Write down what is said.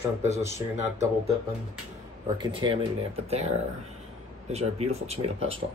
Business, so you're not double dipping or contaminating it. But there is our beautiful tomato pesto.